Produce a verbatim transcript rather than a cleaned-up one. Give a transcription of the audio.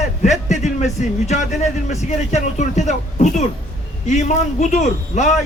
Reddedilmesi, mücadele edilmesi gereken otorite de budur. İman budur. La.